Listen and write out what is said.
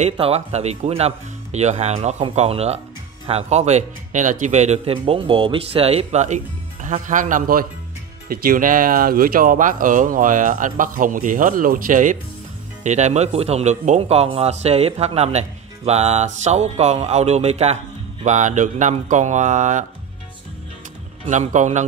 Thôi bác, tại vì cuối năm giờ hàng nó không còn nữa, hàng khó về nên là chỉ về được thêm 4 bộ mix CX và XHH5 thôi. Thì chiều nay gửi cho bác ở ngoài anh Bắc Hùng thì hết lô CX. Thì đây mới cuối thùng được 4 con CX H5 này và 6 con Audio Mecha và được 5 con nâng.